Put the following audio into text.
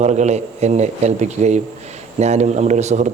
അവർകളെ എന്നെ ഏൽപ്പിക്കുകയും ഞാനും നമ്മുടെ ഒരു സുഹൃത്ത്.